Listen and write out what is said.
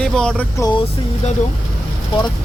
ഈ border close ചെയ്തതും.